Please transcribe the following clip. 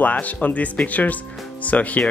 Flash on these pictures. So here